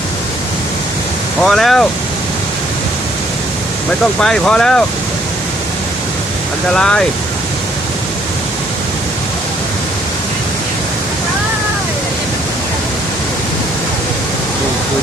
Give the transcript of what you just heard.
พอแล้ว ไม่ต้องไป พอแล้ว อันตราย นี่คือ